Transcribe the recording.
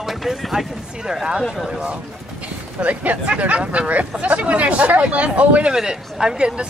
With this, I can see their ass really well, but I can't see their number very well. Especially when they're shirtless. Oh, wait a minute. I'm getting